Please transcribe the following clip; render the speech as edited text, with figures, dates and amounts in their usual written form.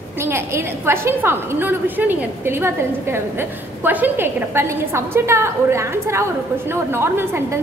நீங்கள் இது question form. இன்னொன்று விஷயம் நீங்கள் தெளிவாக தெரிஞ்சுக்கிறது வந்து, கொஷின் கேட்குறப்ப நீங்கள் சப்ஜெக்டாக ஒரு ஆன்சராக ஒரு கொஷினை ஒரு நார்மல் சென்டென்ஸ்.